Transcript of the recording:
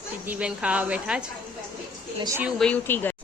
સિદ્ધિબેન ખાવા બેઠા છે અને શિવભાઈ ઉઠી ગયા.